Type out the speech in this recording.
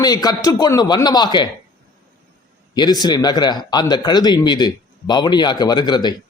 கற்றுக்கொள்ளும் வண்ணமாக எருசலேம் நகர அந்த கழுதையின் மீது பவனியாக வருகிறதை.